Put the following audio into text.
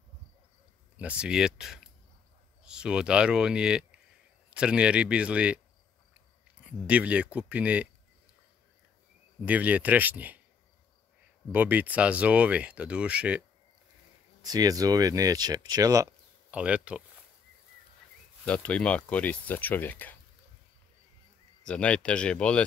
Na svijetu su od aronije, crne ribizle, divlje kupine, divlje trešnje, bobica zove, doduše cvijet zove neće pčela, ali eto, zato ima korist za čovjeka. Za najteže bolesti.